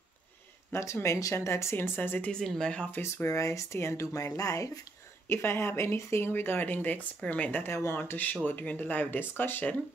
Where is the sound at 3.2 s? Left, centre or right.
Left.